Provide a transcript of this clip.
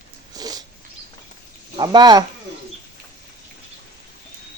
আব্বা।